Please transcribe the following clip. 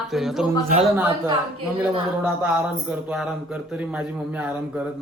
ते आता मग झालं ना. आता मम्मीला म्हणलं थोडा आता आराम करतो, आराम कर, तरी माझी मम्मी आराम करत.